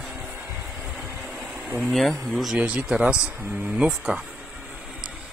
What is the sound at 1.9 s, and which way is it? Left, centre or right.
Speech, centre.